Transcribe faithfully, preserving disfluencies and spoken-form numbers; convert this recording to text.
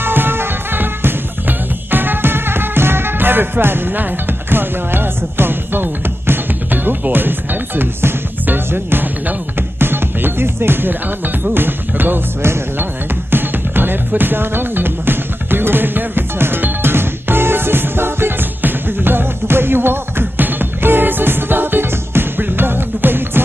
Every Friday night, I call your ass up on the phone. The people voice answers, says you're not alone. If you think that I'm a fool, or go sweat a line. Honey, put down all your money, you win every time. Irresistible bitch, we love the way you walk. Irresistible bitch, we love the way you talk.